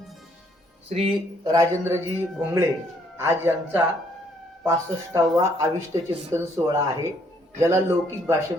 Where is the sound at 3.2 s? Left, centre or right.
Centre.